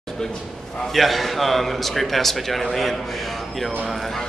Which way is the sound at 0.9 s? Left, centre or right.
Centre.